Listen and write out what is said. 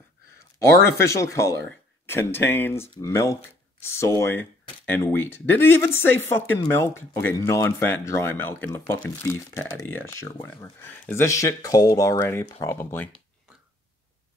Artificial color contains milk, soy, and wheat. Did it even say fucking milk? Okay, non-fat dry milk in the fucking beef patty. Yeah, sure, whatever. Is this shit cold already? Probably.